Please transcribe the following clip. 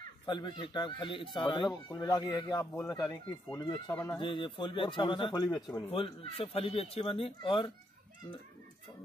फल भी ठीक ठाक, फली एक साथ। मतलब कुल मिला के है कि आप बोलना चाह रहे हैं कि फूल भी अच्छा बना है। जी जी, फूल भी अच्छा बना, फली भी अच्छी बनी, फूल से फली भी अच्छी बनी और।